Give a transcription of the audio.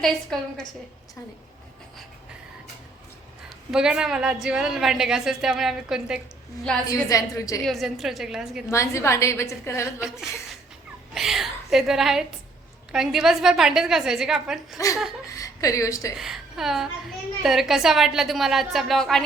Taste करून कसे? छान आहे. बघा ना, मला अजिबात भांडे घासायचे, त्यामुळे आम्ही कोणते glass Use and throw चे. यूज अँड थ्रोचे ग्लास घेतले. माझे भांडे बचत करायलाच बघते. ते तर आहेच, कारण दिवसभर भांडेच घासायचे का आपण? खरी गोष्ट आहे. हा, तर कसा वाटला तुम्हाला आजचा ब्लॉग आणि